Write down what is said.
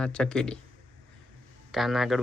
ચકેડી કાન આગળ.